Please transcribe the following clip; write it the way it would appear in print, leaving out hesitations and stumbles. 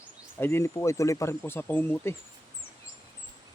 Ay din po ay tuloy pa rin po sa pamumuti.